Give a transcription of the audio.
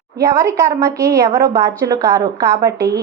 ఎవరి కర్మకి ఎవరు బాధ్యులు కారు. కాబట్టి.